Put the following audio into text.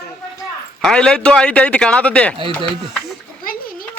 ಹಾ, ಇಲ್ಲ ಐತು, ಐತಿ ಐತಿ, ಕಾಣತತಿ. ಐತೆ ಐತೆ.